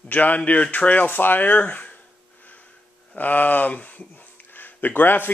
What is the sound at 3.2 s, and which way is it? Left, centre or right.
Speech, left.